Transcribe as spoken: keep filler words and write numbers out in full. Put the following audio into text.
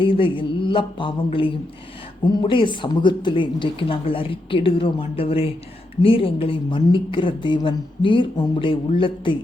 செய்த எல்லா பாவங்களையும் உம்முடைய சமூகத்திலே இன்றைக்கு நாங்கள் அறிக்கையிடுகிறோம். ஆண்டவரே, நீர் எங்களை மன்னிக்கிற தேவன். நீர் உம்முடைய உள்ளத்தை.